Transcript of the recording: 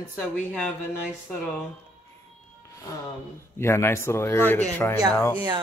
So we have a nice little, Yeah, nice little area to try them out. Yeah.